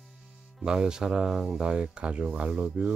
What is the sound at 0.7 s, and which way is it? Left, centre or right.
Speech, centre.